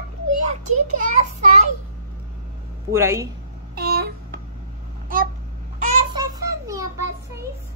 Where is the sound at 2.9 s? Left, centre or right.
Centre.